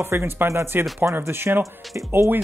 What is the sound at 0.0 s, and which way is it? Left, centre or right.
Speech, right.